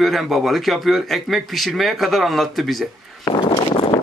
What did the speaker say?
Hem babalık yapıyor. Ekmek pişirmeye kadar anlattı bize.